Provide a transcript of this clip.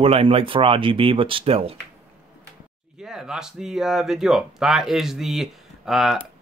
What I'm like for RGB, but still. Yeah, that's the video. That is the